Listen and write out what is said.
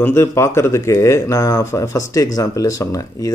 வந்து பார்க்குறதுக்கு நான் ஃபஸ்ட்டு எக்ஸாம்பிளே சொன்னேன். இது.